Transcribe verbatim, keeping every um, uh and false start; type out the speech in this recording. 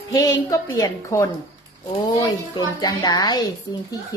เพลงก็เปลี่ยนคน โอ้ย เป็นจังไดสิ่งที่